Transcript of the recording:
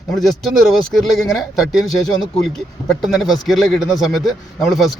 നമ്മൾ ജസ്റ്റ് ഒന്ന് റിവേഴ്സ് ഗിയറിലേക്ക് ഇങ്ങനെ തട്ടിയതിന് ശേഷം ഒന്ന് കുലുക്കി പെട്ടെന്ന് തന്നെ ഫസ്റ്റ് ഗിയറിലേക്ക് ഇടുന്ന സമയത്ത് നമ്മൾ ഫസ്റ്റ്